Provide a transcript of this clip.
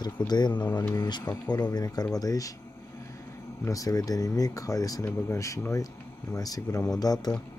Trecut de el, n-am luat nimic nici pe acolo, vine careva de aici. Nu se vede nimic, haideți să ne băgăm și noi, ne mai asigurăm o dată.